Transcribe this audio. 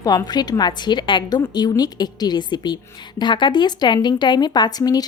Pomfret মাছের একদম unique একটি রেসিপি। ঢাকা দিয়ে স্ট্যান্ডিং টাইমে 5 মিনিট।